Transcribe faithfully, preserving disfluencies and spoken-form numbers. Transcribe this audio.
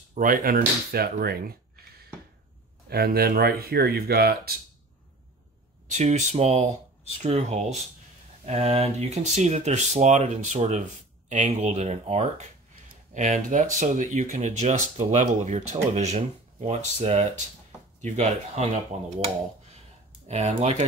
right underneath that ring. And then right here you've got two small screw holes, and you can see that they're slotted and sort of angled in an arc. And that's so that you can adjust the level of your television once that you've got it hung up on the wall. And like I